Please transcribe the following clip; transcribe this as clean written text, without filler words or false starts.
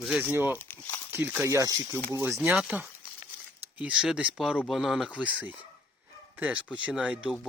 Вже з нього кілька ящиків було знято. І ще десь пару бананок висить. Теж починають довбати.